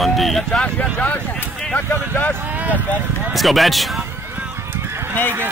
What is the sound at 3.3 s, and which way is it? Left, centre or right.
Speech, centre.